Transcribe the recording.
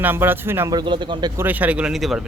Number আছে, ওই নাম্বারগুলোতে contact করে এই শাড়িগুলো নিতে পারবেন।